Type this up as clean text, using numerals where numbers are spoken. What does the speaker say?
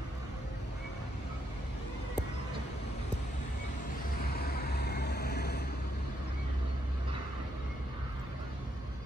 (no speech)